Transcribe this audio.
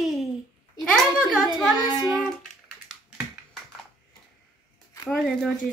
Evo ga, otvorili smo. Ovdje dođe.